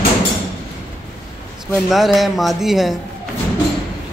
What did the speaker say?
इसमें नर है, मादी है।